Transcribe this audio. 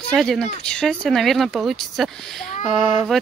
Свадебное путешествие, наверное, получится в